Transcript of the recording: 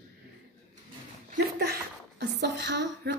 نفتح الصفحة.